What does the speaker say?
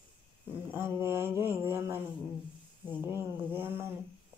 And they are enjoying their money. They're enjoying their money.